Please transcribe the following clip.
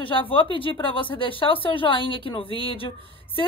Eu já vou pedir para você deixar o seu joinha aqui no vídeo, se